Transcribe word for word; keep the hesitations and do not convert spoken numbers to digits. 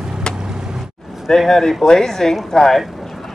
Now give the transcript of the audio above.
They had a blazing time.